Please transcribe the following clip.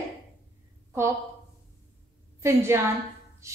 كوب، فنجان.